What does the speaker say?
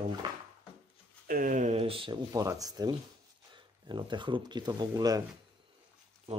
Się uporać z tym. No te chrupki to w ogóle.